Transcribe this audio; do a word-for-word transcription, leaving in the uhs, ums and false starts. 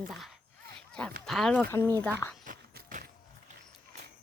자, 바로 갑니다.